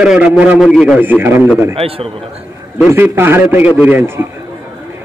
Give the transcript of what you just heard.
ওটা মরা মুরগি খাওয়াইছি হারামজাদারে, ধরছি পাহাড়ে থেকে ধরে আনছি।